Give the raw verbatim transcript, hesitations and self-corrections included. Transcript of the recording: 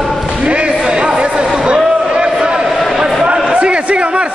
Eso es, eso es tu juego. Sigue, sigue, Omar.